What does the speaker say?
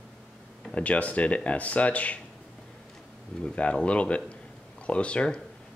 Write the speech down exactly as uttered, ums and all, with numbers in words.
Adjusted as such. Move that a little bit closer.